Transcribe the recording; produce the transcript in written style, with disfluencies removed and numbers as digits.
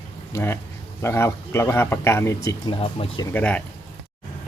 นะฮะเราก็หาปากกาเมจิกนะครับ มาเขียนก็ได้